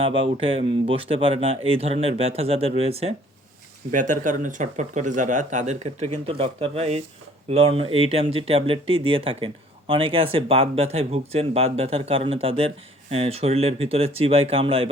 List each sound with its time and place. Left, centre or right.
0.3 s speech: right